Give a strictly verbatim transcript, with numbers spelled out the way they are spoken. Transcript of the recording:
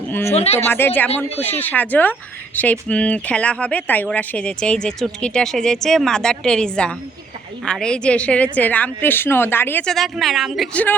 তোমাদের যেমন খুশি সাজো, সেই খেলা হবে, তাই ওরা সেজেছে। এই যে চুটকিটা সেজেছে মাদার টেরিজা, আর এই যে সেজেছে রামকৃষ্ণ, দাঁড়িয়েছে দেখ না রামকৃষ্ণ।